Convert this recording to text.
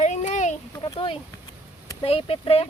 Ay, nay, ang katoy. Naipit re.